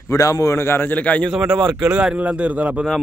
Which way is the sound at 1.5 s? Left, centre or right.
Right.